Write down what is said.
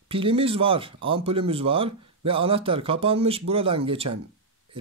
Pilimiz var, ampulümüz var ve anahtar kapanmış. Buradan geçen